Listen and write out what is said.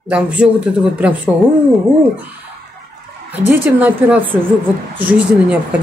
Там все вот это вот прям все. У-у-у. А детям на операцию вы вот жизненно необходимо.